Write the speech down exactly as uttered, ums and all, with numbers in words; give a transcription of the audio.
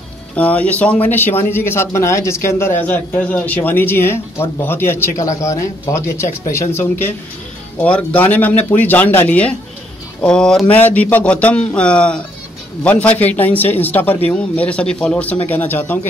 अ, ये सॉन्ग मैंने शिवानी जी के साथ बनाया है, जिसके अंदर as a actress Shivani जी हैं और बहुत ही अच्छे कलाकार हैं, बहुत ही अच्छे एक्सप्रेशन है उनके, और गाने में हमने पूरी जान डाली है। और मैं दीपक Gautam one five eight nine से इंस्टा पर भी हूँ। मेरे सभी फॉलोअर्स से मैं कहना चाहता हूँ कि।